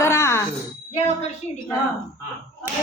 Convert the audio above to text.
जरा. देवाकडे शिंडी.